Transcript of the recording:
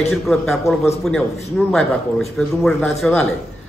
Circulă pe acolo, vă spun eu, și nu numai pe acolo, și pe drumurile naționale.